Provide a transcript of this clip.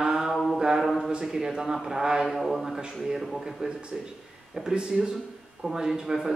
O lugar onde você queria estar na praia ou na cachoeira, ou qualquer coisa que seja. É preciso, como a gente vai fazer.